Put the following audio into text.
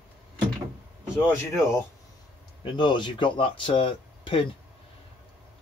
So as you know, in those you've got that pin.